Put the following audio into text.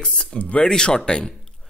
Very short time.